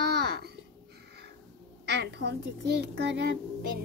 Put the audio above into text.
อ่านพร้อมจีจี้ก็ได้เป็น